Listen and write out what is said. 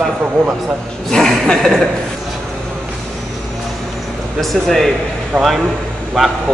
For a warm-up set. This is a prime lat.